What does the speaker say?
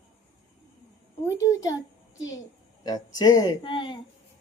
ওই তো যাচ্ছে। যাচ্ছে? হ্যাঁ।